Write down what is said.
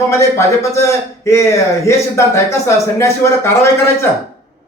मध्ये भाजपचं हे हे सिद्धांत आहे का संन्याशीवर कारवाई करायचं?